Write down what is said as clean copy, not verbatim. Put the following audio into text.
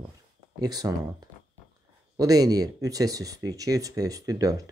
X16. Bu da eləyir 3S üstü 2, 3P üstü 4.